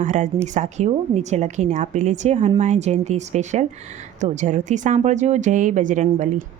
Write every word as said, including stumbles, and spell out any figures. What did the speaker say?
મહારાજની સાખીઓ નીચે લખીને આપેલી છે, હનુમાન જયંતિ સ્પેશિયલ, તો જરૂરથી સાંભળજો. જય બજરંગબલી.